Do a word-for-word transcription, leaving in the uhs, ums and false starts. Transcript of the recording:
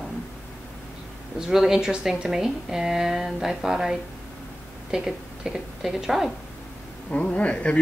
It was really interesting to me, and I thought I'd take it, take it, take a try. All right. Have you